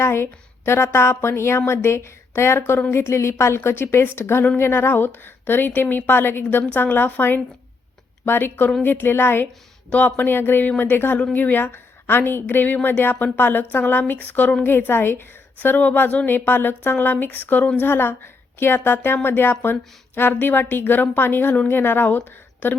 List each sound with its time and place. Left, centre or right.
0.0 s a woman's voice: left